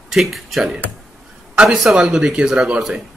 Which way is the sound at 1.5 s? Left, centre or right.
Centre.